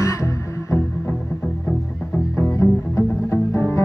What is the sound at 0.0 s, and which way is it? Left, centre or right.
Music, left.